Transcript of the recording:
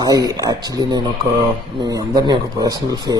Actually నేను మీ అందరినీ ఒక పర్సనల్.